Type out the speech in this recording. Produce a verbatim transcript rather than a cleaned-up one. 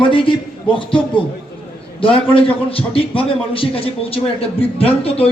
আমাদের যে বক্তব্য দয়া করে যখন সঠিকভাবে মানুষের কাছে পৌঁছবে, একটা বিভ্রান্ত তৈরি।